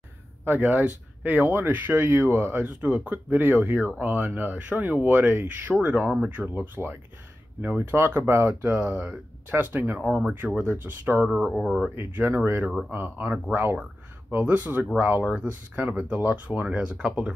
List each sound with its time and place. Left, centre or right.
0.5 s speech: right
8.7 s speech: centre
11.5 s speech: centre
11.9 s speech: right